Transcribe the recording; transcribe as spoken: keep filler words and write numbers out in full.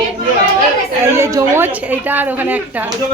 এই যে যমজ, এইটা আর ওখানে একটা।